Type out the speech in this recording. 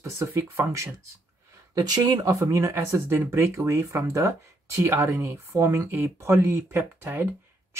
Specific functions. The chain of amino acids then break away from the tRNA, forming a polypeptide.